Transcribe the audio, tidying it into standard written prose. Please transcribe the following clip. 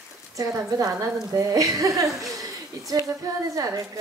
제가 담배도 안 하는데 이쯤에서 펴야 되지 않을까.